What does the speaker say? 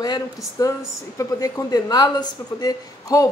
eram cristãs, e para poder condená-las, para poder roubar.